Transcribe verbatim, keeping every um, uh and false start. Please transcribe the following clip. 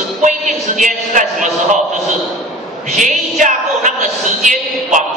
规定时间是在什么时候？就是协议架构那个时间往。